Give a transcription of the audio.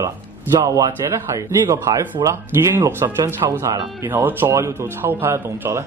啦。又或者咧係呢個牌庫啦，已經60張抽晒啦，然後我再要做抽牌嘅動作咧。